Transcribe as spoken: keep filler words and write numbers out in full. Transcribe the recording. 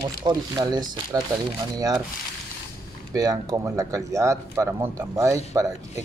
Originales. Se trata de un manillar. Vean cómo es la calidad para mountain bike, para.